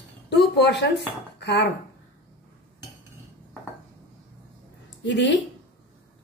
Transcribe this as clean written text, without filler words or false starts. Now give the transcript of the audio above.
2 portions కారం. ఇది.